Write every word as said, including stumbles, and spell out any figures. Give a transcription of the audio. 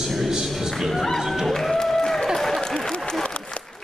Series, because Goku is a dork.